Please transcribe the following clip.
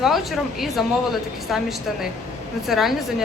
Ваучером і замовили такі самі штани. Ну це реально зайняло.